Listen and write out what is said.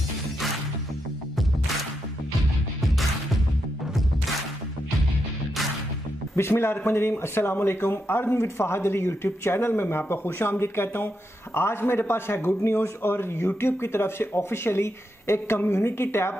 बिस्मिल्लाहिर्रहमानिर्रहीम, अस्सलाम वालेकुम। Earn with Fahad Ali YouTube channel में मैं आपको खुश आमदीद कहता हूँ। आज मेरे पास है गुड न्यूज़ और यूट्यूब की तरफ से ऑफिशियली एक कम्युनिटी टैब।